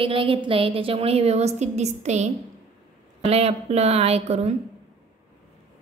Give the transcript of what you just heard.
वेगळं घेतलं आहे, त्याच्यामुळे हे व्यवस्थित दिसतंय. मला आपलं आय करून.